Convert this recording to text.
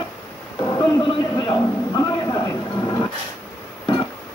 तुम दोनों इधर से जाओ, हम आगे साथ हैं।